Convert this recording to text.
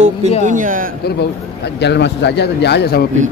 Pintunya. Terus jalan masuk saja, dia aja sama pintu.